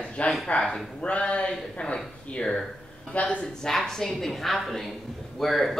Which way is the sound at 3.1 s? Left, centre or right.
Left.